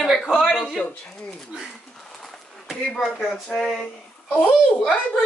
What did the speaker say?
Recorded you. He broke your chain. Oh, who? I ain't break.